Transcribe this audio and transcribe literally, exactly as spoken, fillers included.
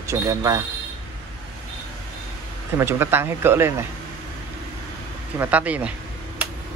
Chuyển đèn vàng. Khi mà chúng ta tăng hết cỡ lên này, khi mà tắt đi này.